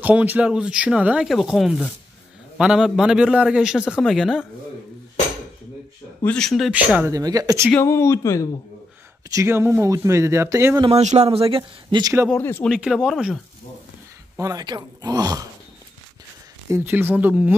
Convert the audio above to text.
Qovunchilar o'zi tushunadi aka bu qovunni. Mana bu yerlariga hech narsa qilmagan, a? Yo'q, o'zi shunday pishadi. O'zi shunday pishadi demak. Ichiga umuman o'tmaydi bu. Ichiga umuman o'tmaydi deyapti. Endi mana shularimiz aka necha kilo bor deysiz? 12 kilo bormi shu? Bor. Mana aka. Oh. Endi telefonda.